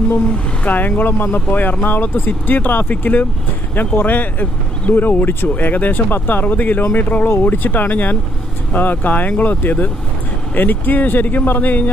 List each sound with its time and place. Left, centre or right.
0.7 s speech: left